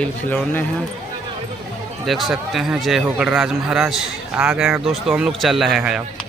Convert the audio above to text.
खिलौने हैं, देख सकते हैं। जय हो गणराज महाराज। आ गए हैं दोस्तों, हम लोग चल रहे हैं अब।